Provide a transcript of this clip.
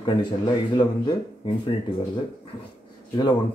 கண்டிஷனில் இதில் வந்து இன்ஃபினிட்டி வருது, இதில் 1.